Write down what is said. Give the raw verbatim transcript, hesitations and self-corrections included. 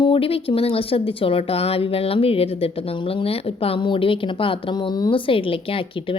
മൂടി വെക്കുമ്പോൾ നിങ്ങൾ ശ്രദ്ധിച്ചോളൂ കേട്ടോ, ആവി വെള്ളം വീഴരുത് കേട്ടോ. നമ്മളിങ്ങനെ ഒരു പാ മൂടി വെക്കുന്ന പാത്രം ഒന്ന് സൈഡിലേക്ക് ആക്കിയിട്ട്.